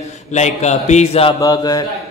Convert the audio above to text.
Like pizza, burger.